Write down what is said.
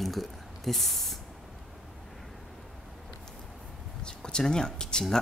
ングです。こちらにはキッチンが。